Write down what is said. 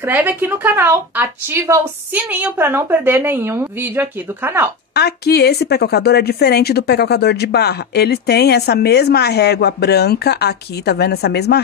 Inscreve aqui no canal, ativa o sininho para não perder nenhum vídeo aqui do canal. Aqui, esse pé calcador é diferente do pé calcador de barra. Ele tem essa mesma régua branca aqui, tá vendo? Essa mesma